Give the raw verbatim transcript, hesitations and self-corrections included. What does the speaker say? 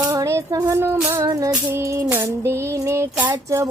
ગણેશ હનુમાનજી, નંદીને કાચબો.